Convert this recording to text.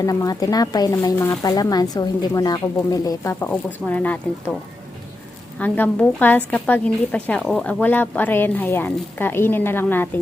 Ng mga tinapay na may mga palaman, so hindi muna ako bumili. Papaubos muna natin to. Hanggang bukas, kapag hindi pa siya, o wala pa rin, hayan, kainin na lang natin.